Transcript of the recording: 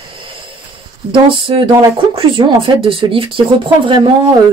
Dans la conclusion en fait de ce livre qui reprend vraiment